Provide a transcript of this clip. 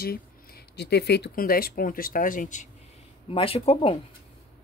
De ter feito com 10 pontos, tá, gente? Mas ficou bom.